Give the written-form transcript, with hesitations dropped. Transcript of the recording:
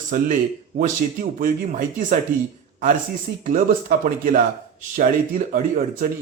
सल्ले व शेती उपयोगी माहितीसाठी RCC club स्थापन केला. शाळेतील अडीअडचणी.